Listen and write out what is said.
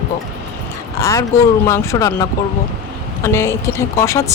আর গরুর মাংস রান্না করব, মানে এখানে কষাচ্ছি।